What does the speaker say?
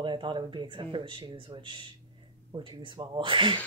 I thought it would be, except for the shoes, which were too small.